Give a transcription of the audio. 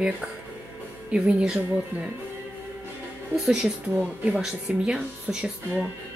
И вы не животное. Вы существо, и ваша семья – существо.